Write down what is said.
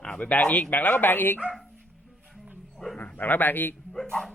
ไปแบกอีก แบกแล้วก็แบกอีก แบกแล้วแบกอีก